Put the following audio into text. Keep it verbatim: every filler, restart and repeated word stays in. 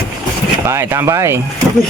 ไปตามไป